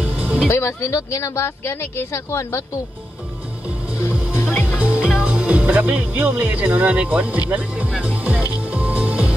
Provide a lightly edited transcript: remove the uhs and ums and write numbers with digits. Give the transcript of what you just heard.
Uy, mas nindot nga ng bus gani kaysa kuan bato. Nagabi view mli sino na ni kon signal.